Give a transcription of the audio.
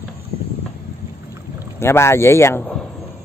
Ngã ba dễ dàng.